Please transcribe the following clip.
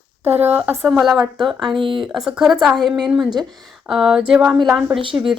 तर असं मला वाटतं आणि असं खरंच आहे. मेन म्हणजे जेव्हा आम्ही लहानपणी शिबिर.